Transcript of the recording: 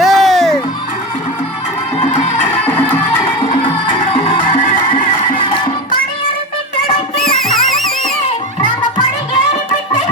படியரிசி கிடைக்கிற காலத்திலே நாங்க படியேறி பிச்சை.